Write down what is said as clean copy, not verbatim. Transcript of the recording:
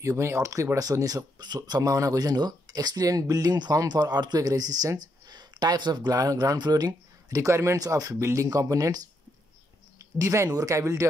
यो पनि अर्थक्वेकबाट सोध्ने सम्भावना question हो। Explain building form for earthquake resistance, types of ground flooring, requirements of building components, define workability.